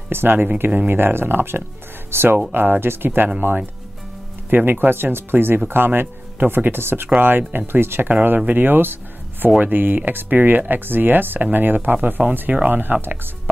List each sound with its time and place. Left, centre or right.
0.1 s speech: right